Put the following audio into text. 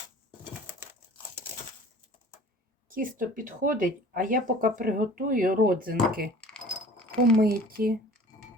Тісто підходить, а я поки приготую родзинки помиті.